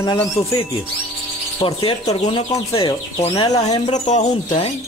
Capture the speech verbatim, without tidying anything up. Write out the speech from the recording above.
Tenerla en su sitio. Por cierto, algunos consejos, poner a las hembras todas juntas, ¿eh?